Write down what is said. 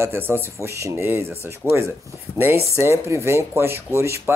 Atenção se for chinês, essas coisas, nem sempre vem com as cores.